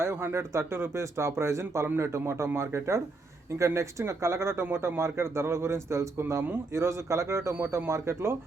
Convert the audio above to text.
530 rupees top price in Palamaner tomato market. ఇంకా next ఇంకా Kalakada tomato market ధరల గురించి తెలుసుకుందాము. ఈరోజు కలకడ టమోటా మార్కెట్లో.